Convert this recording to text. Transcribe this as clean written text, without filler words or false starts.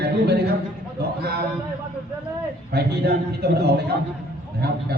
ถ่ายรูปเลยนะครับน้องอาร์ม ไปที่ด้านทิศตะวันออกเลยครับนะครับ